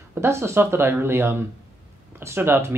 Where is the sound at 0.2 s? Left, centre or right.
Right.